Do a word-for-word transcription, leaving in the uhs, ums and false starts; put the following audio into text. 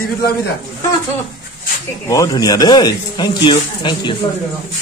বহুত ধুনীয়া দেই। Thank you, thank you.